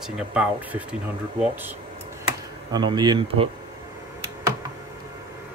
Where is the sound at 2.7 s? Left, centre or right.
Centre.